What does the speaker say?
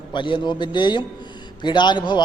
വലിയ നോമ്പിന്റെയും പീഡാനുഭവ.